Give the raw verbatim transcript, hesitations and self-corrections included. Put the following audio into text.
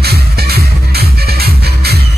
(no speech)